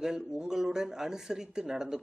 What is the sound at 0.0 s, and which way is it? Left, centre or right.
Speech, centre.